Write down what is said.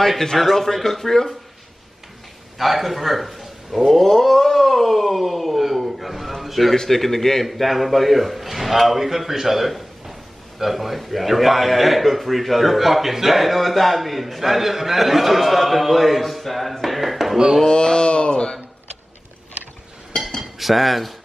Mike, does your girlfriend cook for you? I cook for her. Oh! Biggest dick in the game. Dan, what about you? We cook for each other. Definitely. Yeah, yeah, You're fucking dead. You cook for each other. You're fucking dead. I know what that means. Imagine, imagine. You two stop and blaze. Sands here. Whoa. Sand.